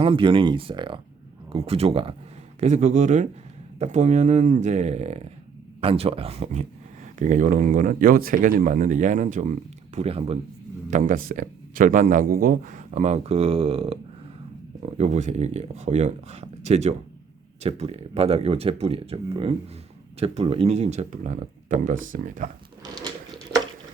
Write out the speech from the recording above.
변형이 있어요. 그 구조가. 그래서 그거를 딱 보면은 이제 안 좋아요, 몸이. 그러니까 요런 거는 요 세 가지 맞는데 얘는 좀 불에 한번 담갔어요. 절반 나구고 아마 요 보세요. 이게 허연 제조 제불이에요. 바닥 요 제불이에요. 제불. 제불로 인위적인 제불로 하나 담갔습니다.